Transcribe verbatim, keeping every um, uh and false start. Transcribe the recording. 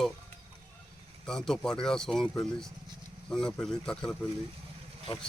దాంతో పాటుగా సోమనపల్లి, సంగపల్లి, తక్కలపల్లి.